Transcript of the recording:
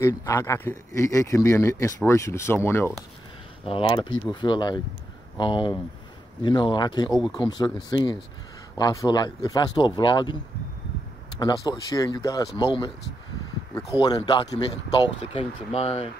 It can be an inspiration to someone else. A lot of people feel like, you know, I can't overcome certain sins. Well, I feel like if I start vlogging and I start sharing you guys moments, recording, documenting thoughts that came to mind.